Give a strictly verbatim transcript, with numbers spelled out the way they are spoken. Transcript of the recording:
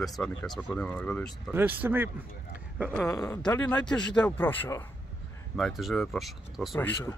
Deset radnika je svakodnevno na gradilištu. Recite mi, da li je najteži deo prošao? Najteže je prošao. To su Prošao.